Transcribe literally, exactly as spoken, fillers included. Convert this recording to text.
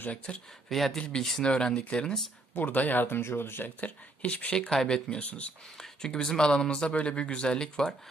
Olacaktır. Veya dil bilgisini öğrendikleriniz burada yardımcı olacaktır. Hiçbir şey kaybetmiyorsunuz. Çünkü bizim alanımızda böyle bir güzellik var.